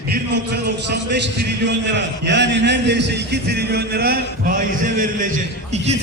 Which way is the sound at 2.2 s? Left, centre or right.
Right.